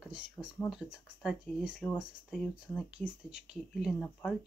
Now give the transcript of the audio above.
Красиво смотрится. Кстати, если у вас остаются на кисточке или на пальчике,